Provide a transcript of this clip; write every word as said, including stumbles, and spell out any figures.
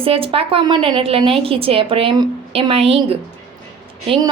સેજ પાકવા માંડે ને એટલે નાખી છે આપણે એમ એમાં હિંગ. હિંગનો.